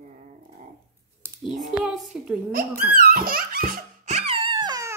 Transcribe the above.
Easy할 수도 있는 것 같아.